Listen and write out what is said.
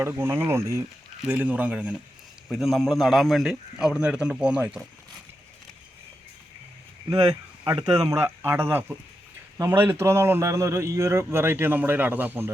ഗുണങ്ങളുണ്ട് ഈ വേലി നൂറാൻ കിഴങ്ങിന്. അപ്പോൾ ഇത് നമ്മൾ നടാൻ വേണ്ടി അവിടുന്ന് എടുത്തുകൊണ്ട് പോകുന്ന ഇത്ര. ഇനി അടുത്തത് നമ്മുടെ അടതാപ്പ്. നമ്മുടെ കയ്യിൽ ഇത്ര നാളുണ്ടായിരുന്ന ഈ ഒരു വെറൈറ്റി നമ്മുടെ കയ്യിൽ അടതാപ്പുണ്ട്.